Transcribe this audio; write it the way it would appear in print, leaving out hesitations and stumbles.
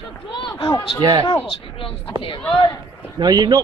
Out. Yeah. Out. No, you're not.